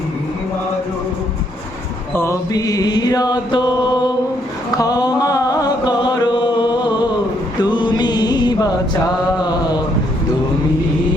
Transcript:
মারো। অবিরত ক্ষমা করো, তুমি বাঁচাও, তুমি।